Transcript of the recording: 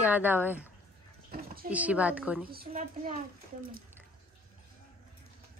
याद आवे, इसी बात को नहीं।